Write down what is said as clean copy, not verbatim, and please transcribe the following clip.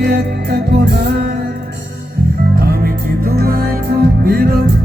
একটা কোনায়। আমি কি তোমায় খুব বিরক্ত?